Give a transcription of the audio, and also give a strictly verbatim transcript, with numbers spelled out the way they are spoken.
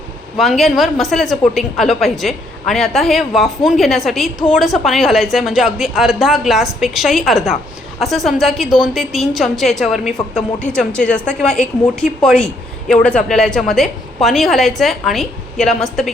वांग्यांवर मसाल्याचं coating आलं पाहिजे. आणि आता हे वाफवून घेण्यासाठी थोडंसं पाणी घालायचं आहे, म्हणजे अगदी अर्धा ग्लासपेक्षाही अर्धा, असं समजा की दोन ते तीन चमचे याच्यावर मी फक्त मोठे चमचे जे असतात किंवा एक मोठी पळी एवढंच आपल्याला याच्यामध्ये पाणी घालायचं आहे आणि याला मस्तपैकी.